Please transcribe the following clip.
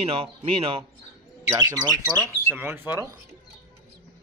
مينو مينو، قاعد يسمعون الفرخ؟ سمعون الفرخ؟